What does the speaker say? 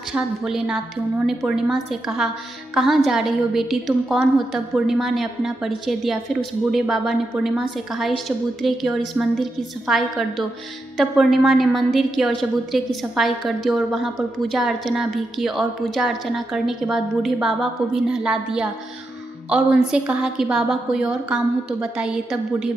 साक्षात भोलेनाथ थे। उन्होंने पूर्णिमा से कहा, कहाँ जा रही हो बेटी, तुम कौन हो? तब पूर्णिमा ने अपना परिचय दिया। फिर उस बूढ़े बाबा ने पूर्णिमा से कहा, इस चबूतरे की और इस मंदिर की सफाई कर दो। तब पूर्णिमा ने मंदिर की और चबूतरे की सफाई कर दी और वहाँ पर पूजा अर्चना भी की और पूजा अर्चना करने के बाद बूढ़े बाबा को भी नहला दिया और उनसे कहा कि बाबा कोई और काम हो तो बताइए। तब बूढ़े।